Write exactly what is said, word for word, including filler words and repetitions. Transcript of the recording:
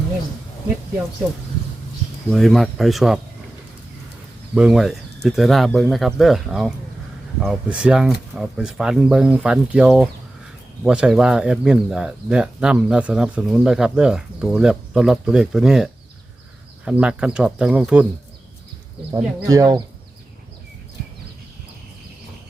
เน้นเม็ดเดียวจบ เลยมักไปชอบ เบิ่งไว้พิจารณาเบิ่งนะครับ เด้อเอา เอาไปเสี่ยง เอาไปฝันเบิ่งฝันเกี่ยว ว่าใช่ว่าแอดมินอ่ะแนะนำนะสนับสนุนนะครับ เด้อตัวเล็บต้อนรับตัวเลขตัวนี้ คันมักคันชอบจังลงทุน ฝันเกี่ยว